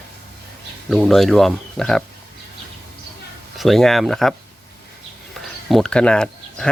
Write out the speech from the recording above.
ดูโดยรวมนะครับ สวยงามนะครับ หมุดขนาด